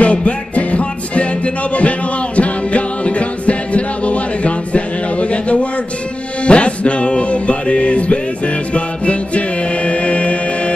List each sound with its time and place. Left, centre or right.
0.0 s music: left